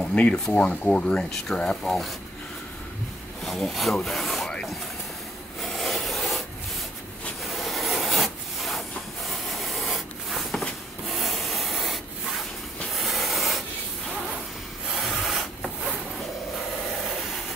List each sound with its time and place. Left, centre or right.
0.1 s speech: centre
1.9 s speech: centre
3.4 s speech: centre
5.6 s filing: centre
7.4 s rub: centre
15.0 s rub: centre